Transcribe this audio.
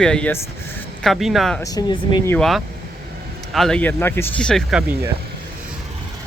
Jest, kabina się nie zmieniła, ale jednak jest ciszej w kabinie.